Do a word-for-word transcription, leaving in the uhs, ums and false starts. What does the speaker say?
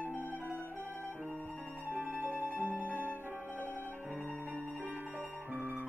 (no speech)